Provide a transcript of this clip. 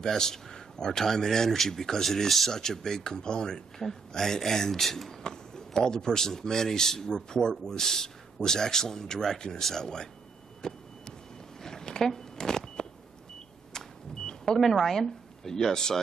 Invest our time and energy because it is such a big component. Okay. And Alderperson Manny's report was excellent in directing us that way. Okay. Alderman Ryan. Yes,